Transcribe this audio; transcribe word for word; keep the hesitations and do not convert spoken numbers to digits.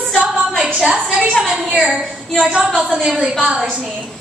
Stuff off my chest. Every time I'm here, you know, I talk about something that really bothers me.